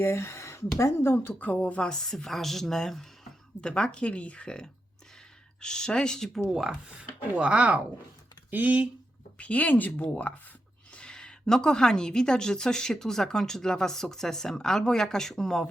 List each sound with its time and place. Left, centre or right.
0.0 s speech: left
1.4 s a woman's voice: left
1.8 s speech: centre
6.4 s speech: centre
8.4 s speech: right
9.4 s a woman's voice: left
10.9 s speech: centre